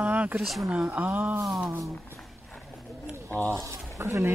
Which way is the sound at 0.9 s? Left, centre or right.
Right.